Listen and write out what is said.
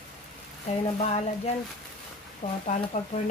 Kayo na bahala dyan kung paano pag.